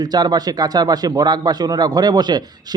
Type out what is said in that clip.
শিলচরবাসী, কাছাড়বাসী, বরাকবাসী ওনারা ঘরে বসে।